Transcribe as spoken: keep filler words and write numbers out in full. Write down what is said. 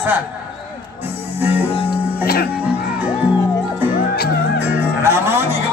Ramon.